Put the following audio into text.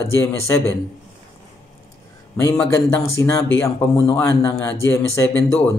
GMA7. May magandang sinabi ang pamunuan ng GMA7 doon.